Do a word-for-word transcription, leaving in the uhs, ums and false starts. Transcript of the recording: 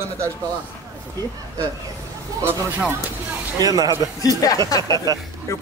Metade pra lá. Essa aqui? É. Coloca no chão. Não é nada. Eu